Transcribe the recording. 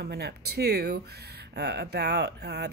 Coming up too about